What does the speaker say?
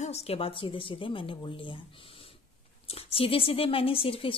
उसके बाद सीधे सीधे मैंने बुन लिया है। सीधे सीधे मैंने सिर्फ इस